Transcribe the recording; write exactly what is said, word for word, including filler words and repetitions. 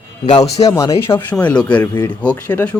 গাউসিয়া মানেই সবসময় লোকের ভিড়, হোক সেটা।